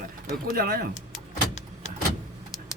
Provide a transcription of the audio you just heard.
여기 꽂잖아요.